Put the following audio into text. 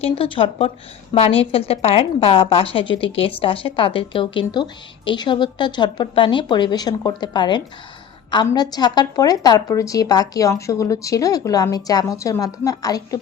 কিন্তু ঝটপট বানিয়ে ফেলতে পারেন, বা বাসায় যদি গেস্ট আসে তাদেরকেও কিন্তু এই শরবতটা ঝটপট বানিয়ে পরিবেশন করতে পারেন। আমরা ছাকার পরে তারপরে যে বাকি অংশগুলো ছিল এগুলো আমি চামচের মাধ্যমে আরেকটু